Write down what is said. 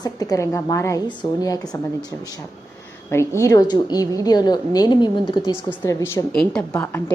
ఆసక్తికరంగా మారాయి సోనియాకి సంబంధించిన విషయాలు. మరి ఈరోజు ఈ వీడియోలో నేను మీ ముందుకు తీసుకొస్తున్న విషయం ఏంటబ్బా అంటే,